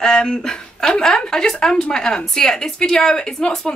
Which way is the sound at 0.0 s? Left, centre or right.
Centre.